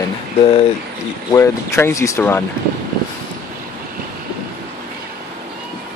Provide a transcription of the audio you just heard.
Where the trains used to run.